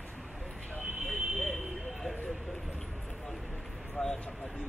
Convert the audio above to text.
Haya, chapati.